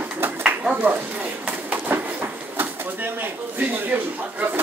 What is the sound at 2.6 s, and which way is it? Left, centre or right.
Speech, right.